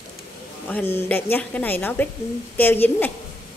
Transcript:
Ngoại hình đẹp nha, cái này nó vết keo dính này.